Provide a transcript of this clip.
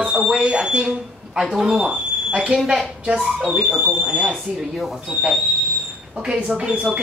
Away, I think, I don't know. I came back just a week ago and then I see the ear was so bad. Okay, it's okay, it's okay.